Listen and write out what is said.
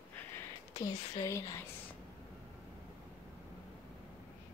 I think it's very nice.